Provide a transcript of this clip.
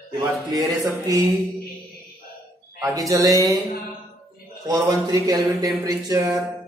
ये बात क्लियर है सबकी? आगे चलें। 413 kelvin temperature.